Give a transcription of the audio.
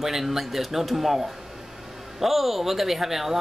Like there's no tomorrow. Oh, we're gonna be having a lot.